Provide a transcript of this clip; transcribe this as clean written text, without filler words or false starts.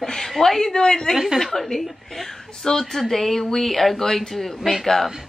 Why you do it like so late? So today we are going to make a